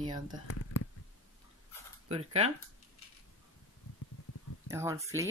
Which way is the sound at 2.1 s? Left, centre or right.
Centre.